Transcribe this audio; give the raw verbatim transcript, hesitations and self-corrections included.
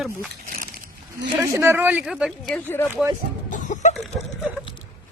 Арбуз. Короче, на роликах так я жиробасин.